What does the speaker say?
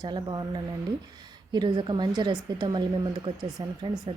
చాలా బాగున్నానండి. ఈరోజు ఒక మంచి రెసిపీతో మళ్ళీ మేము ముందుకు వచ్చేసాను ఫ్రెండ్స్.